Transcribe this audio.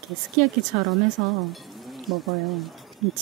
이렇게 스키야키처럼 해서 먹어요.